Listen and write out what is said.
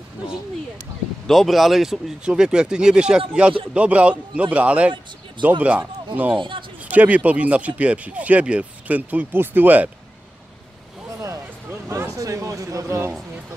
Ktoś inny jechał. Dobra, ale człowieku, jak ty nie wiesz jak ja. Dobra, dobra, ale. Dobra, no. W ciebie powinna przypieprzyć, w ciebie, w ten twój pusty łeb. No.